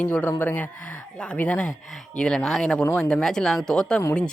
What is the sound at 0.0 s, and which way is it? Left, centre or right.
Speech, centre.